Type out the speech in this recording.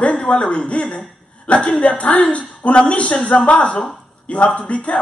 Pendi wale wengine, lakini there are times kuna missions ambazo you have to be careful.